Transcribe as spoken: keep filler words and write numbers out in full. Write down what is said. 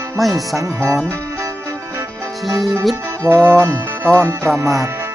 ไม่สังหรณ์ ชีวิตวรตอนประมาท